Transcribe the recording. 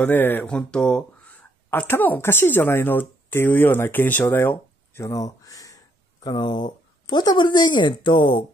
ね、本当頭おかしいじゃないのっていうような検証だよ。この、ポータブル電源と